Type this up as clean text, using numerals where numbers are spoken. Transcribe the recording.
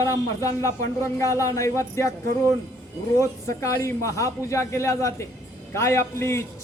महाराजांना, पांडुरंगाला नैवेद्य करून रोज सकाळी महापूजा केल्या जाते. काय आपली?